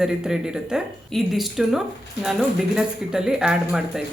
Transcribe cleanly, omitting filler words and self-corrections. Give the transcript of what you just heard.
Thread ಇರುತ್ತೆ. ಇದಿಷ್ಟನ್ನು ನಾನು ಬಿಗಿನರ್ಸ್ ಕಿಟ್ಟಲ್ಲಿ ಆ್ಯಡ್ ಮಾಡ್ತಾ ಇದ್ದೀನಿ.